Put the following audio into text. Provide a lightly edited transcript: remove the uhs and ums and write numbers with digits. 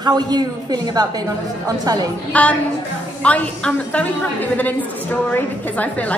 How are you feeling about being on telly? I am very happy with an Insta story because I feel like